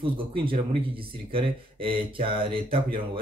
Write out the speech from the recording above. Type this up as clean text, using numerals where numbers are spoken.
Bifuzwa kwinjira muri iki gisirikare cya leta kugira ngo.